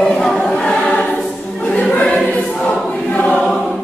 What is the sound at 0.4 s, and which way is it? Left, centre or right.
Choir, centre.